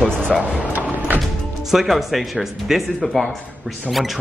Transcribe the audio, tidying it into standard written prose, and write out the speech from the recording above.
Close this off. So like I was saying, Sharers, this is the box where someone tried.